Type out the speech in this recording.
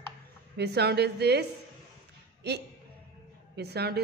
Which sound is this? E. Which sound is